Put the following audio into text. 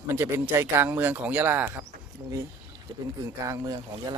มันจะเป็นใจกลางเมืองของยะลาครับ ตรงนี้จะเป็นกึ่งกลางเมืองของยะลา